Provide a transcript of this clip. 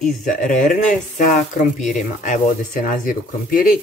iz rerne sa krompirima. Evo ovde se naziru krompiri.